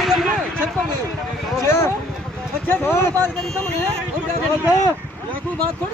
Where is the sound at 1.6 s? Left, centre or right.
Left.